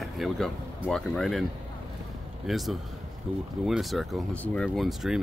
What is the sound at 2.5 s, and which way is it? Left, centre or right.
Speech, centre.